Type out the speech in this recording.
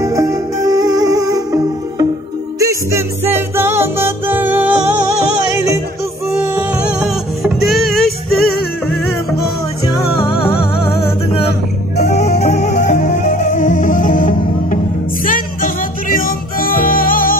Düştüm sevdana da elin kızı, düştüm kocadına. Sen daha duruyorsun da.